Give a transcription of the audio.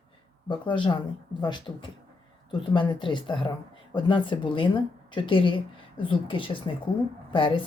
Баклажани 2 штуки. Тут у мене 300 грам. Одна цибулина, 4 зубки чеснику, перець.